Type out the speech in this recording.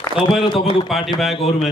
तपाईँ र तपाईँको पार्टी बाहेक अरू।